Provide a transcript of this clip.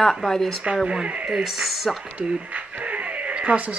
Not buy the Espire 1. They suck, dude. Process.